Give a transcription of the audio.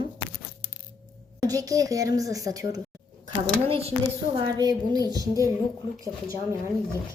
Önceki hıyarımızı ıslatıyoruz. Kabımın içinde su var ve bunu içinde luk luk yapacağım, yani.